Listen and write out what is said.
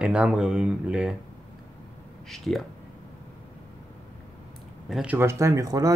אינם ראויים לשתייה. התשובה 2 יכולה.